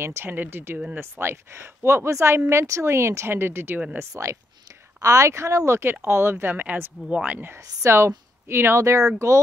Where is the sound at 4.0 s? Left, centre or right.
Right.